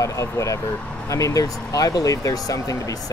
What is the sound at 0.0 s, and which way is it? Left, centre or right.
Speech, left.